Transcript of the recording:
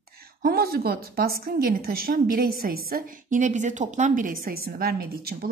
Homozigot baskın geni taşıyan birey sayısı yine bize toplam birey sayısını vermediği için.